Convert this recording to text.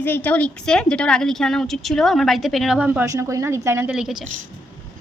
এইটাও লিখছে, যেটা ওর আগে লিখে আনা উচিত ছিল। আমার বাড়িতে পেনের অভাব, আমি পড়াশোনা করি না, লিপ লাইনার দিয়ে লিখেছে।